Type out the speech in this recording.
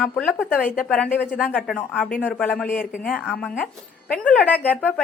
புள்ளப்பத்தை வைத்த பிரண்டை வச்சு தான் கட்டணும் அப்படின்னு ஒரு பழமொழியே இருக்குங்க. ஆமாங்க, பெண்களோட கர்ப்பப்பை.